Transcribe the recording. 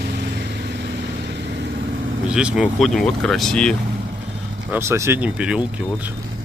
Здесь мы уходим вот к России, а в соседнем переулке вот.